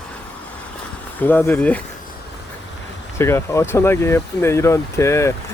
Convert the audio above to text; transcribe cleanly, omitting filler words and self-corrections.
누나들이 제가 천하게 예쁘네 이렇게.